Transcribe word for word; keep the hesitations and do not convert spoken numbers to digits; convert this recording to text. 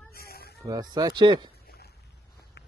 Красавчик.